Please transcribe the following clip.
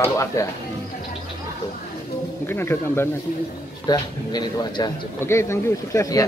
Selalu ada. Itu. Mungkin ada tambahan lagi. Sudah, mungkin itu aja. Cukup. Oke, thank you, sukses. Iya.